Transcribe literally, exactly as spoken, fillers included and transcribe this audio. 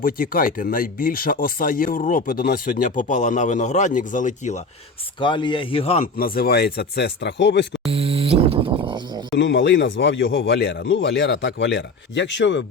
Бо тікайте, найбільша оса Європи до нас сьогодні попала на виноградник, залетіла. Скалія Гігант називається це страховисько. Ну, малий назвав його Валера. Ну, Валера так Валера. Якщо ви